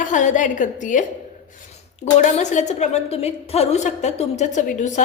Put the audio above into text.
हळद ॲड करते. गोडा मसाल्याचं प्रमाण तुम्ही ठरवू शकता तुमच्या चवीनुसार.